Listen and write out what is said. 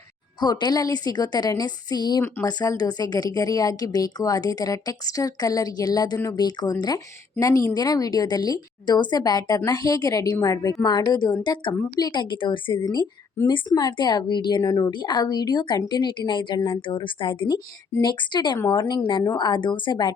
ಹೋಟೆಲಲ್ಲಿ ಸಿಗೋ ಥರನೇ ಸೇಮ್ ಮಸಾಲೆ ದೋಸೆ ಗರಿ ಗರಿಯಾಗಿ ಬೇಕು, ಅದೇ ಥರ ಟೆಕ್ಸ್ಚರ್, ಕಲರ್ ಎಲ್ಲದನ್ನು ಬೇಕು ಅಂದರೆ ನಾನು ಹಿಂದಿನ ವಿಡಿಯೋದಲ್ಲಿ ದೋಸೆ ಬ್ಯಾಟರ್ನ ಹೇಗೆ ರೆಡಿ ಮಾಡೋದು ಅಂತ ಕಂಪ್ಲೀಟಾಗಿ ತೋರಿಸಿದ್ದೀನಿ. ಮಿಸ್ ಮಾಡದೆ ಆ ವಿಡಿಯೋನ ನೋಡಿ. ಆ ವಿಡಿಯೋ ಕಂಟಿನ್ಯೂಟಿನ ಇದ್ರಲ್ಲಿ ನಾನು ತೋರಿಸ್ತಾ ಇದ್ದೀನಿ. Next day morning ನಾನು ಆ ದೋಸೆ.